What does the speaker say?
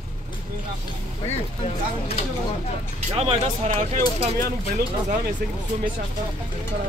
Я майда саралка ёфтам, яну белот зам эсеги бисёр мечаспад.